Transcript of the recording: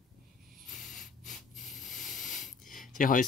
即係可以。